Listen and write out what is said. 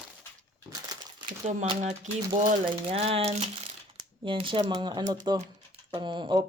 Ito mga kibble, ayan. Yan siya, mga ano to, pang.